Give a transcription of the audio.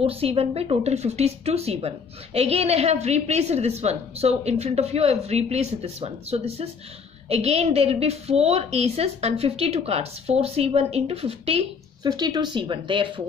4C1 by total 52C1. Again I have replaced this one. So in front of you I have replaced this one. So this is again there will be 4 aces and 52 cards. 4C1 into 52C1. Therefore